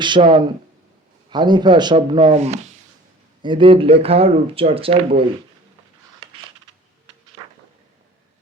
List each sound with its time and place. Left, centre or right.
0.0 s a man's voice: centre